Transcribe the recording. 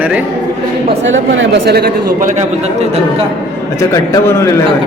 अरे. बसायला पण आहे, बसायला का ते झोपायला काय बोलतात ते, धक्का. अच्छा, कट्टा बनवलेला आहे.